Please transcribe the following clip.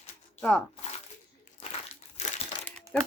Так.